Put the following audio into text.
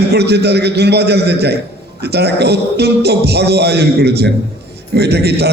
করেছে, তাদেরকে ধন্যবাদ জানাতে চাই যে তারা একটা অত্যন্ত ভালো আয়োজন করেছেন। এটাকে তারা।